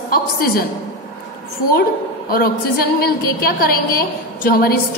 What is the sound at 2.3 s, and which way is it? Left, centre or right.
A woman's voice, left.